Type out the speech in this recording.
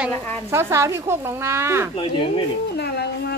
สาวๆที่โคกหนองนา หน่อยเดียวนี่ น่ารักมาก